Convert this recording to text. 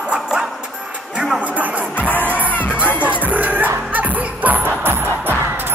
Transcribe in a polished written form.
You know what.